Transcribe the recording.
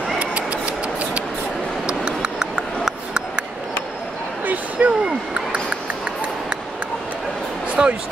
Misiu. Stoisz.